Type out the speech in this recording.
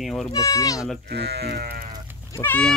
और बकरियां अलग कीमत की हैं। बकरियां।